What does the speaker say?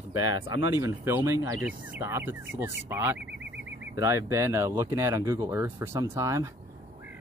Bass. I'm not even filming. I just stopped at this little spot that I've been looking at on Google Earth for some time.